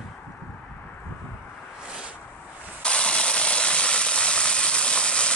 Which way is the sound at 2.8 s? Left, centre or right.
Left.